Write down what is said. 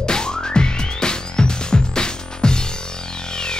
(no speech)